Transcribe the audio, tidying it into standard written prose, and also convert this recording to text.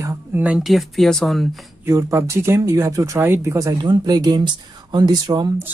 90 FPS on your PUBG game. You have to try it because I don't play games on this ROM.